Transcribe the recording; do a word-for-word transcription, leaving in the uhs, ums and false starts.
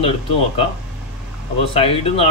എടുത്തു നോക്കാം. അപ്പോൾ സൈഡിൽ നിന്നാണ്.